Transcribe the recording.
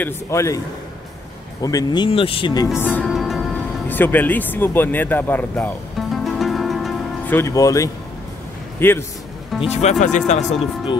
Olha aí, o menino chinês e seu belíssimo boné da Bardahl. Show de bola, hein? Guerreiros, a gente vai fazer a instalação do